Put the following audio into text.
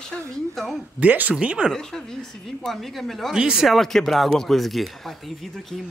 Deixa vir, então. Deixa vir, mano? Deixa vir. Se vir com amiga é melhor ainda. E se ela quebrar alguma coisa aqui? Rapaz, tem vidro aqui, hein,